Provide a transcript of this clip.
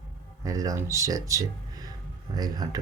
Launch যাচ্ছে এই ঘাটে।